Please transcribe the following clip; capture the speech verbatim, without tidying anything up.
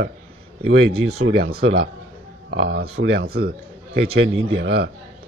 因为已经输两次了，啊，输两次可以签零点二。